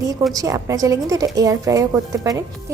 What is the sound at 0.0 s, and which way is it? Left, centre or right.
A woman's voice, centre.